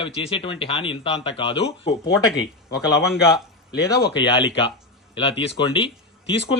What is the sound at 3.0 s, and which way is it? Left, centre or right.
Speech, centre.